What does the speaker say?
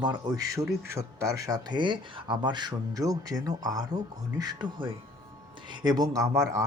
আমার ঐশ্বরিক সত্তার সাথে আমার সংযোগ যেন আরও ঘনিষ্ঠ হয় এবং আমার।